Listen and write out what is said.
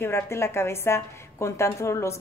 Quebrarte la cabeza con tanto los